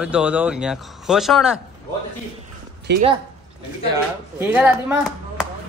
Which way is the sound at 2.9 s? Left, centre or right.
Right.